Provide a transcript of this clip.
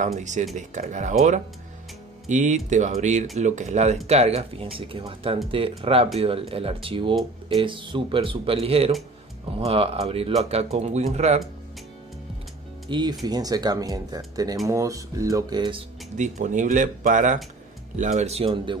Donde dice descargar ahora y te va a abrir lo que es la descarga. Fíjense que es bastante rápido, el archivo es súper súper ligero. Vamos a abrirlo acá con WinRAR y fíjense acá, mi gente, tenemos lo que es disponible para la versión de